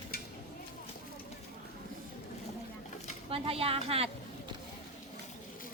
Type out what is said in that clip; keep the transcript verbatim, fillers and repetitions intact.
วันทยาหัตถ์